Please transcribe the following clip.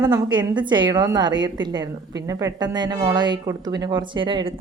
നമുക്ക് എന്ത് ചെയ്യണമെന്ന് അറിയത്തില്ലായിരുന്നു. പിന്നെ പെട്ടെന്ന് തന്നെ മോളെ കൈ കൊടുത്തു. പിന്നെ കുറച്ച് നേരം എടുത്ത്.